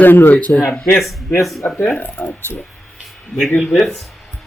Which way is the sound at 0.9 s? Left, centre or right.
Centre.